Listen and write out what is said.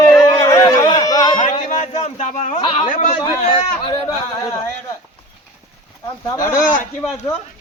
સાચી વાત છે અમથાબા, હો. લે બાજુ. અમથાબા, સાચી વાત છે.